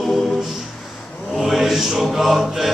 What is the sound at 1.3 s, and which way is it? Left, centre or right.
Mantra, centre.